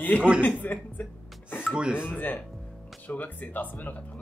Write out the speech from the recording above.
すごいです。全然。すごいです。全然。小学生と遊ぶのが楽